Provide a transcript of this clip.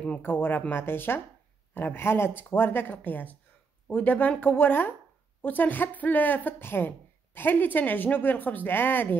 مكوره بمطيشه، راه بحال هاد التكوار داك القياس. ودابا نكورها وتنحط في الطحين، الطحين اللي تنعجنو به الخبز العادي.